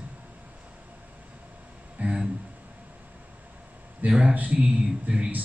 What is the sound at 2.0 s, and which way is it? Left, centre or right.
Speech, right.